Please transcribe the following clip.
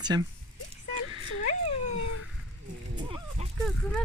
Tiens. Pixel, ouais. Coucou.